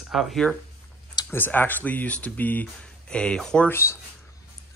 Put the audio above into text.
Out here. This actually used to be a horse.